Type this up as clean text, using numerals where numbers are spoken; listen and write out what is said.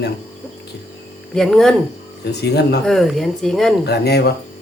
หยัง เหรียญเงิน เหรียญสีเงินเนาะ เออเหรียญสีเงิน ขนาดใหญ่ปะ